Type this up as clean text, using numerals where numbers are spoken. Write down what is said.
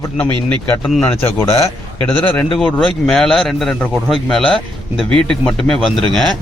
நம்ம இன்னைக்கு கட்டணும்னு நினச்சா கூட கிட்டத்தட்ட 2 கோடி ரூபாய்க்கு மேலே, 2-2.5 கோடி ரூபாய்க்கு மேலே இந்த வீட்டுக்கு மட்டுமே வந்துடுங்க.